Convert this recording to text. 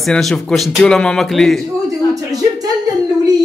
سينا نشوفك واش انت ولا ماماك اللي وتعجبت الولي.